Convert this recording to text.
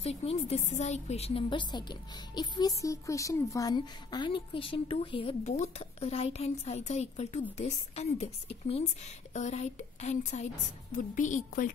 So it means this is our equation number second. If we see equation 1 and equation 2 here, both right hand sides are equal to this and this. It means right hand sides would be equal.